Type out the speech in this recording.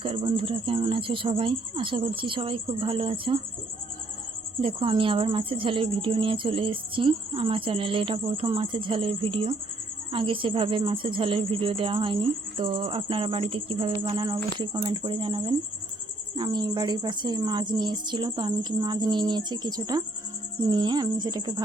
নমস্কার বন্ধুরা, কেমন আছো সবাই? আশা করছি সবাই খুব ভালো আছো। দেখো, আমি আবার মাছের ঝালের ভিডিও নিয়ে চলে এসেছি। আমার চ্যানেলে এটা প্রথম মাছের ঝালের ভিডিও। আগে সেভাবে মাছের ঝালের ভিডিও দেওয়া হয়নি। তো আপনারা বাড়িতে কিভাবে বানান অবশ্যই কমেন্ট করে জানাবেন। আমি বাড়ির পাশে মাছ নিয়ে এসেছিলো, তো আমি কি মাছ নিয়ে নিয়েছি কিছুটা, নিয়ে আমি সেটাকে।